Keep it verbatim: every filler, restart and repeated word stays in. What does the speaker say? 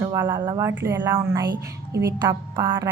వాళ్ళ అలవాట్లు ఎలా ఉన్నాయి, ఇవి తప్పా?